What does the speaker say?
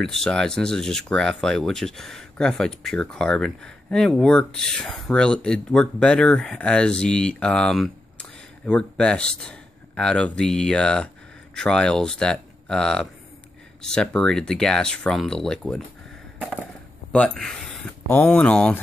The sides, and this is just graphite, which is graphite's pure carbon, and it worked better as the it worked best out of the trials that separated the gas from the liquid. But all in all,